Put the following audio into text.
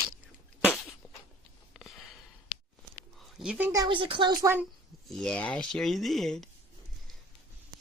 You think that was a close one? Yeah, I sure you did.